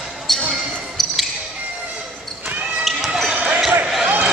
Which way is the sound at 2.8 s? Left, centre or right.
Centre.